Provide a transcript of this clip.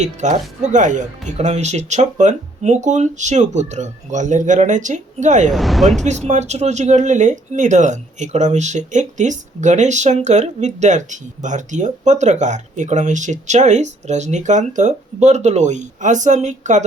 संगीतकार व गायक. 1956 मुकुल शिवपुत्र, ग्वाल्हेर घराण्याचे गायक. 25 मार्च रोजी घडलेले निधन. 1931 गणेश शंकर विद्यार्थी, भारतीय पत्रकार. 1940 रजनीकांत बरदोलोई, आसामी.